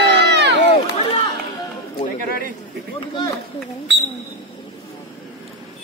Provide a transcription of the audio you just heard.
Ready.